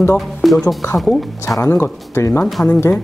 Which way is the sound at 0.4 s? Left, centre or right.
Centre.